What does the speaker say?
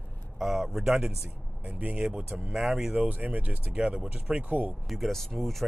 Redundancy and being able to marry those images together, which is pretty cool. You get a smooth